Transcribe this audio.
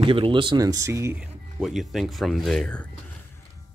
Give it a listen and see what you think from there.